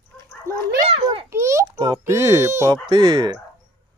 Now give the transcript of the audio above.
Mummy, puppy. Poppy, poppy.